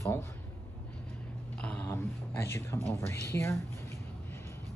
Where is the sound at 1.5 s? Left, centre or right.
Centre.